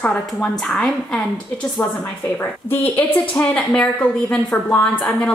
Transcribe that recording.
Product one time and it just wasn't my favorite. The It's a 10 Miracle Leave-In for Blondes, I'm gonna